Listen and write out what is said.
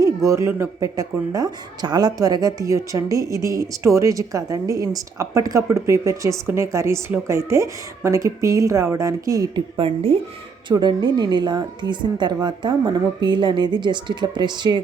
గోర్లు నొప్పెట్టకుండా చాలా త్వరగా తీయొచ్చండి. ఇది స్టోరేజ్ కాదండి, అప్పటికప్పుడు ప్రిపేర్ చేసుకునే కర్రీస్లోకి అయితే మనకి పీల్ రావడానికి ఈ టిప్ అండి. చూడండి, నేను ఇలా తీసిన తర్వాత మనము పీల్ అనేది జస్ట్ ఇట్లా ప్రెస్.